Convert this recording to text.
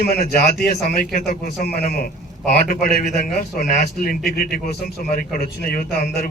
మన జాతీయ సమైక్యత కోసం మనము పాటుపడే విధంగా, so national integrity కోసం, సో మరి ఇక్కడ వచ్చిన యువత అందరూ.